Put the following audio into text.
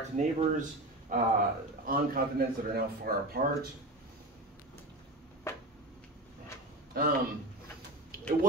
Neighbors on continents that are now far apart. It